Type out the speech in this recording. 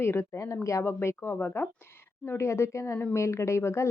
ಇರುತ್ತೆ, ನಮ್ಗೆ ಯಾವಾಗ ಬೇಕೋ ಆವಾಗ. ನೋಡಿ, ಅದಕ್ಕೆ ನಾನು ಮೇಲ್ಗಡೆ ಇವಾಗ.